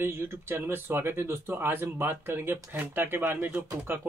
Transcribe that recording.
YouTube channel में स्वागत है दोस्तों। आज हम बात करेंगे फैंटा के बारे में, जो कोका।